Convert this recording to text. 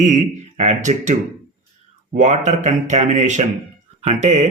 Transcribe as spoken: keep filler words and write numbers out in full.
Adjective. Water contamination అంటే.